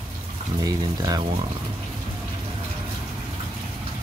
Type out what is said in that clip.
Made in Taiwan.